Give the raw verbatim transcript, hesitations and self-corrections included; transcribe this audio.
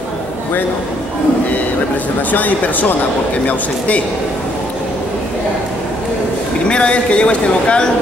Bueno, eh, representación de mi persona, porque me ausenté. Primera vez que llego a este local.